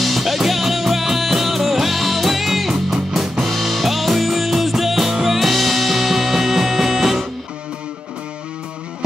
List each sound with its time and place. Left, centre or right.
0.0 s music: centre